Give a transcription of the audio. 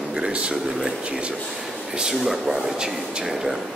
Ingresso della chiesa e sulla quale c'era.